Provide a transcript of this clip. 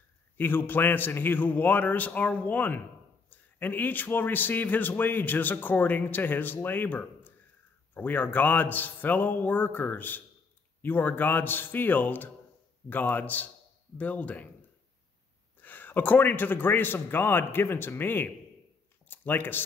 He who plants and he who waters are one, and each will receive his wages according to his labor. For we are God's fellow workers. You are God's field, God's building. According to the grace of God given to me, like a